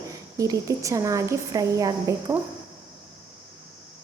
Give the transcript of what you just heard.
ಈ ರೀತಿ ಚೆನ್ನಾಗಿ ಫ್ರೈ ಆಗಬೇಕು.